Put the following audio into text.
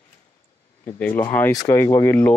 ये देख लो। हाँ इसका एक बार लो।